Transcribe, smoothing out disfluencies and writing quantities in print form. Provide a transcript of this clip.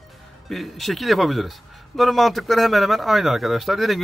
Bir şekil yapabiliriz. Bunların mantıkları hemen hemen aynı arkadaşlar. Dediğim gibi.